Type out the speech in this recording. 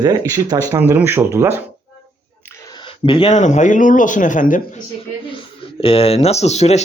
De işi taçlandırmış oldular. Bilgen Hanım, hayırlı uğurlu olsun efendim. Teşekkür ederiz. Nasıl süreç?